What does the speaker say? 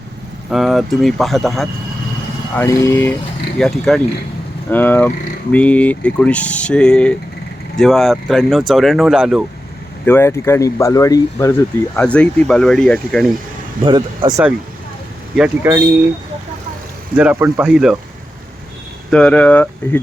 तुम्ही पाहत आहात. आणि या ठिकाणी मी 1900 जेव्हा 93-94ला आलो तेव्हा या ठिकाणी बालवाडी भरत होती. आजही ती बालवाडी या ठिकाणी भरत असावी. या ठिकाणी जर आपण पाहिलं तर हे.